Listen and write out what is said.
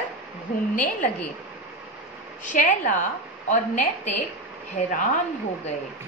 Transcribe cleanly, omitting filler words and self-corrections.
घूमने लगे। शैला और नैतिक हैरान हो गए।